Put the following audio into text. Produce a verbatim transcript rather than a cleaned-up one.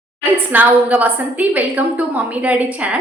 Friends, நான் உங்கள் Vasanthi. Welcome to Mummy Daddy channel.